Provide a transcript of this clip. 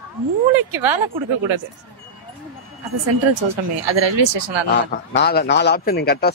மூளைக்கு வேலை கொடுக்க கூடாது. அது சென்ட்ரல் சொல்லிட்டோமே, அது ரயில்வே ஸ்டேஷன். ஆஹா, நாலு ஆப்ஷன் நீங்க கரெக்டா.